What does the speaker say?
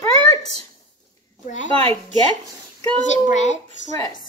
Bert! Brett? By Gecko Is it Brett? Press.